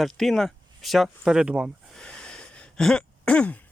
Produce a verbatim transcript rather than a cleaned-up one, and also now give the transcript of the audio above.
Картина вся перед вами.